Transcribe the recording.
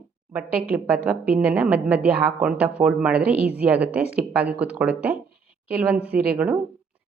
ಬಟ್ಟೆ ಕ್ಲಿಪ್ ಅಥವಾ ಪಿನ್ನನ್ನು ಮಧ್ಯ ಮಧ್ಯೆ ಹಾಕ್ಕೊಳ್ತಾ ಫೋಲ್ಡ್ ಮಾಡಿದ್ರೆ ಈಸಿ ಆಗುತ್ತೆ, ಸ್ಟಿಪ್ಪಾಗಿ ಕೂತ್ಕೊಳ್ಳುತ್ತೆ. ಕೆಲವೊಂದು ಸೀರೆಗಳು.